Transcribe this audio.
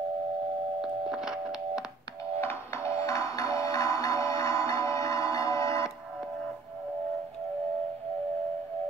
(no speech)